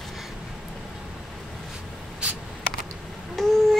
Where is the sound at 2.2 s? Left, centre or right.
Right.